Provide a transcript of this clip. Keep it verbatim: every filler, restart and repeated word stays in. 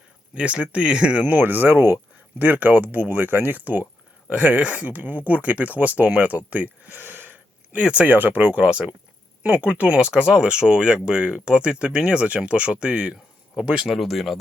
Якщо ти ноль, зеро, дирка від бублика, ніхто. У курки під хвостом метод ти. І це я вже приукрасив. Ну, культурно сказали, що якби платити тобі незачем, то що ти обична людина.